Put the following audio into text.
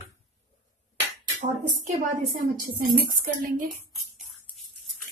और इसके बाद इसे हम अच्छे से मिक्स कर लेंगे।